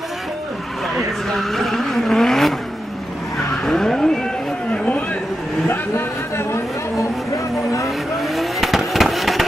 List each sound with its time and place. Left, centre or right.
0.9 s vehicle: centre
3.6 s vehicle: centre
4.7 s a sound: left
5.7 s vehicle: left
8.2 s vehicle: centre